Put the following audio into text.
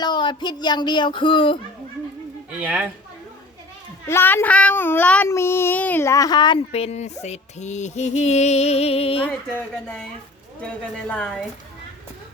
หล่อผิดอย่างเดียวคือ อีหยัง หลานฮั่งหลานมี หลานเป็นเศรษฐี ไม่ เจอกันในไลน์